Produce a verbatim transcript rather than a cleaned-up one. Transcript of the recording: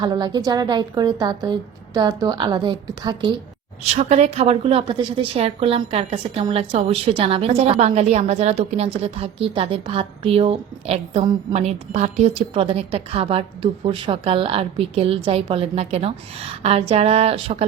ভালো লাগে। যারা ডায়েট করে তাদেরটা তো আলাদা একটু থাকেই। সকালের খাবারগুলো আপনাদের সাথে শেয়ার করলাম, কার কাছে কেমন লাগছে অবশ্যই জানাবেন। যারা বাঙালি, আমরা যারা দক্ষিণাঞ্চলে থাকি তাদের ভাত প্রিয় একদম, মানে ভাতটি হচ্ছে প্রধান একটা খাবার দুপুর, সকাল আর বিকেল যাই বলেন না কেন। আর যারা সকাল